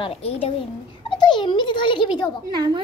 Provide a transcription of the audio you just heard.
ଏଇଟାକୁ ତୁ ଏମିତି ଧରିଲେ କେମିତି ହବ? ନା।